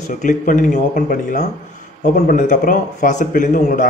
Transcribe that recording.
So click பண்ணி நீங்கள் open பண்ணிக்கலாம். ஓப்பன் பண்ணதுக்கப்புறம் ஃபாசட் பேலேருந்து உங்களோட